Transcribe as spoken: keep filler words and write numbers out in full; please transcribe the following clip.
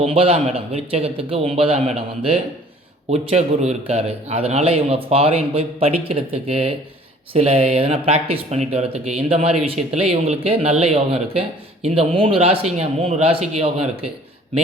ஒன்பதாம் இடம் விருச்சகத்துக்கு ஒன்பதாம் இடம் வந்து உச்ச குரு இருக்கார். அதனால் இவங்க ஃபாரின் போய் படிக்கிறதுக்கு, சில எதனா ப்ராக்டிஸ் பண்ணிட்டு வரத்துக்கு, இந்த மாதிரி விஷயத்தில் இவங்களுக்கு நல்ல யோகம் இருக்குது. இந்த மூணு ராசிங்க, மூணு ராசிக்கு யோகம் இருக்குது.